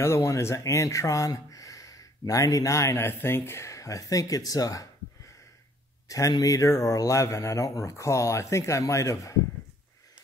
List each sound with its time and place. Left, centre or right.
0.0 s speech: left
6.0 s speech: left